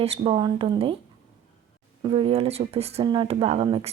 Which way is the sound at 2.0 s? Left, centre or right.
Right.